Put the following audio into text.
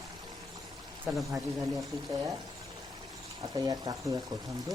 चला, भाजी झाली आपली तयार. आता यात टाकूया कोथिंबीर.